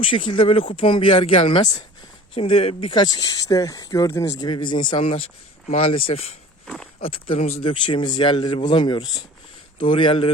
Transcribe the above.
Bu şekilde böyle kupon bir yer gelmez. Şimdi birkaç işte gördüğünüz gibi biz insanlar maalesef atıklarımızı dökeceğimiz yerleri bulamıyoruz. Doğru yerlere.